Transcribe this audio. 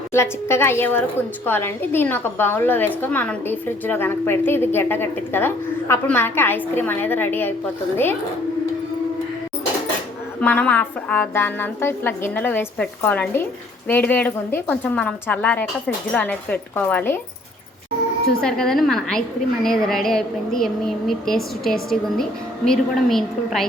ఇట్లా చిక్కగా అయ్యే వరకు ఉంచుకోవాలండి. దీన్ని ఒక బౌల్లో వేసుకొని మనం డీప్ ఫ్రిడ్జ్లో కనుక పెడితే ఇది గడ్డ కట్టింది కదా, అప్పుడు మనకి ఐస్ క్రీమ్ అనేది రెడీ అయిపోతుంది. మనం దాన్నంతా ఇట్లా గిన్నెలో వేసి పెట్టుకోవాలండి. వేడివేడిగా ఉంది, కొంచెం మనం చల్లారాక ఫ్రిడ్జ్లో అనేది పెట్టుకోవాలి. చూసారు కదండి, మన ఐస్ క్రీమ్ అనేది రెడీ అయిపోయింది. ఎమ్మి ఎమ్మి టేస్టీ టేస్టీగా ఉంది. మీరు కూడా మీ ఇంట్లో ట్రై.